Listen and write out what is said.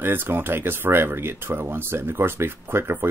It's going to take us forever to get 12,170. Of course, it'd be quicker if we